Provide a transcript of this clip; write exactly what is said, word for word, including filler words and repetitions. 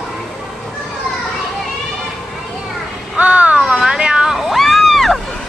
哦，妈妈撩，哇！